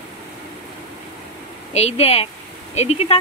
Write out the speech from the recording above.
এই দেখ, এদিকে।